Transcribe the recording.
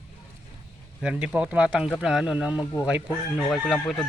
Pero hindi po ako tumatanggap ng ano, ng mag-ukay po. Inukay ko lang po ito.